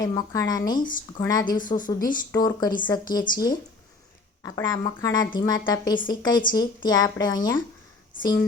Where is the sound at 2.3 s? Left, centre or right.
Centre.